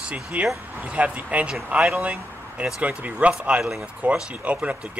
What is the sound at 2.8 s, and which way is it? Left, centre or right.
A man's voice, right.